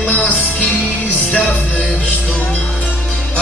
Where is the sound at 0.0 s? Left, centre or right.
Left.